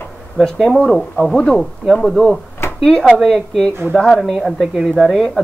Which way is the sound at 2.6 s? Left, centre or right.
Left.